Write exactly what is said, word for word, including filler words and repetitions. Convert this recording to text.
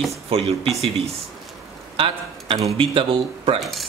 For your P C Bs at an unbeatable price.